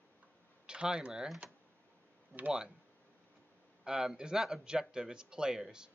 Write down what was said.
Timer 1. It's not objective, it's players.